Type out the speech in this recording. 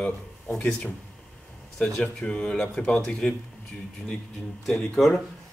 En question. C'est-à-dire que la prépa intégrée d'une telle école,